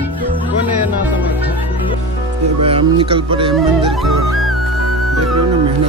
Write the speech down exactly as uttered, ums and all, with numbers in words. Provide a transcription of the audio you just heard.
कौन है ना समझ। ये भाई हम निकल पड़े मंदिर की ओर। देख रहे हो ना मेहनत।